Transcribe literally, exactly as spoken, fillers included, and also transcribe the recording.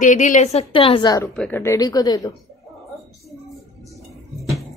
Daddy ले सकते हैं हजार रुपए का, डैडी को दे दो।